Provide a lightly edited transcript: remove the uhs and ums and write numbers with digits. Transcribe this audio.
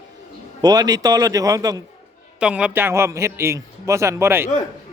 โอ้อันนี้ต่อรถเจ้าของต้องรับจ้างพร้อมเฮ็ดเองบ่สั่นบ่ได้